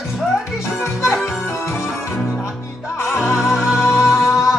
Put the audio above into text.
저기시는데.